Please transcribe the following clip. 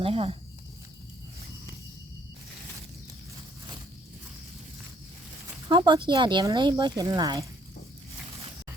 เลยค่ะ เฮาบ่เคลียร์เดี๋ยวมันเลยบ่เห็นหลาย